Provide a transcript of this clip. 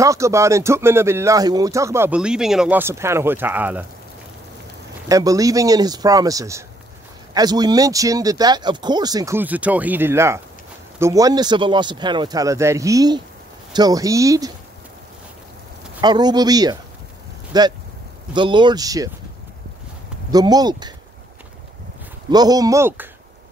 Talk about in tu'mina billahi, when we talk about believing in Allah subhanahu wa ta'ala and believing in His promises, as we mentioned that that of course includes the Tawheedillah, the oneness of Allah subhanahu wa ta'ala, that He, Tawheed, ar-Rububiyyah, that the Lordship, the mulk, lahu mulk.